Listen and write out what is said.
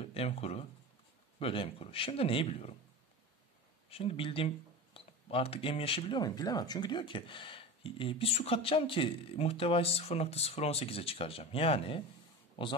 M kuru bölü M kuru. Şimdi neyi biliyorum? Şimdi bildiğim artık M yaşı biliyor muyum? Bilemem. Çünkü diyor ki bir su katacağım ki muhtevayı 0.018'e çıkaracağım. Yani o zaman